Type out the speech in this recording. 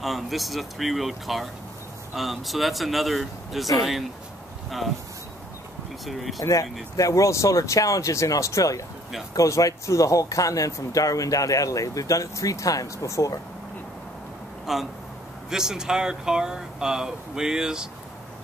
This is a three-wheeled car. So that's another design consideration. And that World Solar Challenge is in Australia. Yeah. Goes right through the whole continent from Darwin down to Adelaide. We've done it 3 times before. This entire car weighs